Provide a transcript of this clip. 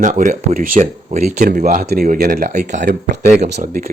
ഒരു പുരുഷൻ ഒരിക്കലും വിവാഹത്തിന് യോഗ്യനല്ല. ഈ കാര്യം പ്രത്യേകം ശ്രദ്ധിക്കുക.